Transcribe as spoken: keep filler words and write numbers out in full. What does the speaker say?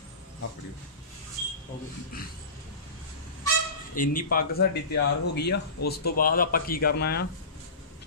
اپنی اینی پگ ساڈی تیار ہو گئی آ۔ اس توں بعد آپاں کی کرنا آ؟